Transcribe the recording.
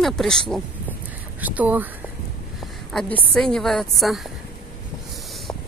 Пришло, что обесцениваются.